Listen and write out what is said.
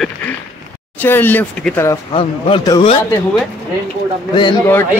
चल लिफ्ट की तरफ हम बढ़ते हुए आते हुए रेनकोट।